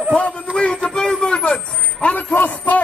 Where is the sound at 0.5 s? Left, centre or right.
Left.